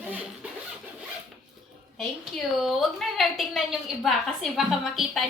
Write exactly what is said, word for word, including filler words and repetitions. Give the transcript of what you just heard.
Thank you. Huwag na lang tingnan yung iba kasi baka makita.